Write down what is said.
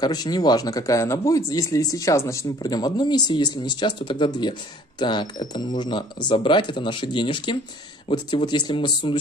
Короче, неважно, какая она будет. Если сейчас, значит, мы пройдем одну миссию, если не сейчас, то тогда две. Так, это нужно забрать, это наши денежки. Вот эти вот, если мы.